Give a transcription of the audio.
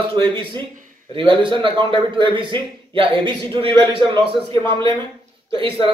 To ABC, revaluation account debit to ABC या ABC to revaluation losses के मामले में। तो इस तरह।